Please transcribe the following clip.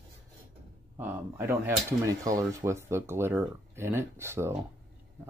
I don't have too many colors with the glitter in it, so.